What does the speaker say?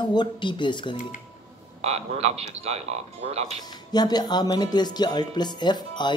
वो T press करेंगे। यहाँ पे मैंने प्रेस किया Alt plus F, I।